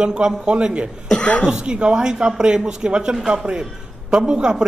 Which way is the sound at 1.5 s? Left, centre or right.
Right.